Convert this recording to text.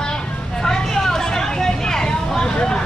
葱油馅饼面。